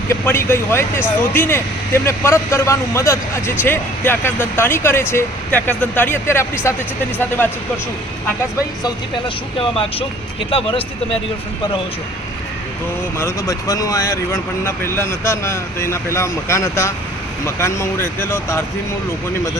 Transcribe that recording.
કે પડી ગઈ હોય તે શોધીને તેમને પરત કરવાનું મદદ જે છે તે આકાશ દંતાણી કરે છે. તે આકાશ દંતાણી અત્યારે આપણી સાથે છે, તેની સાથે વાતચીત કરશું. આકાશભાઈ, સૌથી પહેલાં શું કહેવા માગશો? કેટલા વર્ષથી તમે આ રિવરફ્રન્ટ પર રહો છો? તો મારું તો બચપનનું અહીંયા રિવરફ્રન્ટના પહેલાં નહોતા ને, તો એના પહેલાં મકાન હતા. મકાનમાં હું રહેતેલો, ત્યારથી હું લોકોની મદદ.